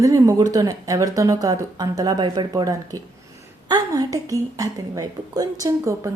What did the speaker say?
నీ మొగుడుతోనే, ఎవరితోనో కాదు అంతలా భయపడిపోవడానికి. ఆ మాటకి అతని వైపు కొంచెం కోపంగా.